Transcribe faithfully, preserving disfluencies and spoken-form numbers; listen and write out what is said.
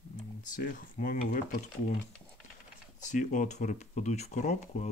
Цих. В моєму випадку ці отвори попадуть в коробку.